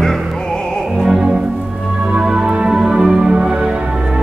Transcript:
(no speech)